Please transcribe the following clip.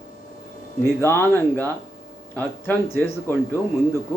నిదానంగా అర్థం చేసుకుంటూ ముందుకు.